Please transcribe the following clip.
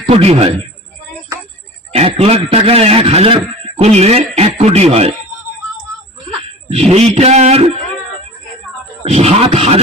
কোটি হয়। 1 লাখ টাকা 1000 করলে 1 কোটি হয়। সেইটার 7,000।